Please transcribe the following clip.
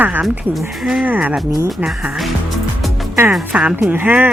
3ถึง5แบบนี้นะคะ 3ถึง5